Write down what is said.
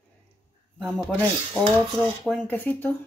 Vamos a poner otro cuenquecito.